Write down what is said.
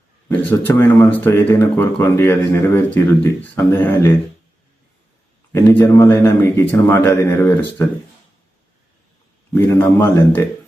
మీరు స్వచ్ఛమైన మనసుతో ఏదైనా కోరుకోండి, అది నెరవేరి తీరుద్ది, సందేహమే లేదు. ఎన్ని జన్మలైనా మీకు ఇచ్చిన మాట అది నెరవేరుస్తుంది. మీరు నమ్మాలి అంతే.